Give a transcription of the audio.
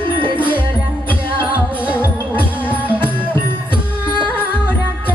เสียรักเรา สาวรัก